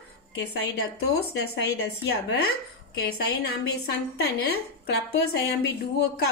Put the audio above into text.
Okey, saya dah toast dan saya dah siap eh. Okey, saya nak ambil santan eh. Kelapa saya ambil 2 cup.